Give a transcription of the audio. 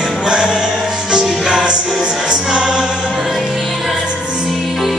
When she passes, I smile. But he doesn't see.